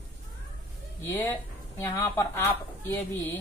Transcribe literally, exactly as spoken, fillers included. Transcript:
ये यहाँ पर आप ये भी।